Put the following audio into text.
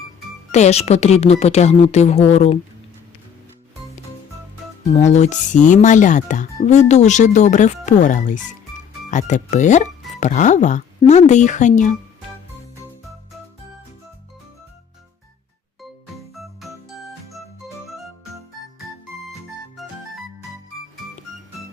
Теж потрібно потягнути вгору. Молодці, малята, ви дуже добре впорались. А тепер вправа на дихання.